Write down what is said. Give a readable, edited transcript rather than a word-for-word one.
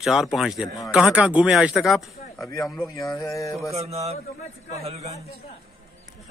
4-5 दिन। कहाँ कहाँ घूमे आज तक आप? अभी हम लोग यहाँ से बस पहलगंज।